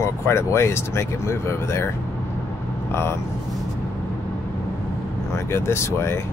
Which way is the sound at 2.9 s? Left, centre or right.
Left.